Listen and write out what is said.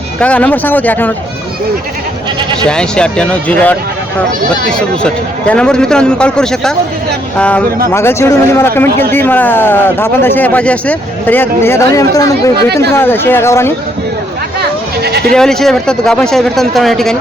काका, नंबर सांगा होते 98. 8698083267. त्या नंबर मित्रांनो तुम्ही कॉल करू शकता. मागालच्या व्हिडिओमध्ये मला कमेंट केली ती, मला 10-15 शेळ्या पाहिजे असते, तर या या दावणी मित्रांनो भेटून तुम्हाला शेळ्या गावरानी पिल्यावाली शेळ्या भेटतात, गाभण शेळ्या भेटतात मित्रांनो या ठिकाणी.